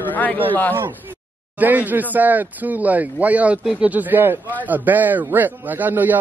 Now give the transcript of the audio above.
I ain't gonna lie. Dangerous side too, like why y'all think it just got a bad rep? Like I know y'all.